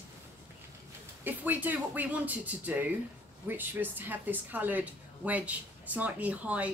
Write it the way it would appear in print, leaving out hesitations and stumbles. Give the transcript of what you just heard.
If we do what we wanted to do, which was to have this coloured wedge slightly high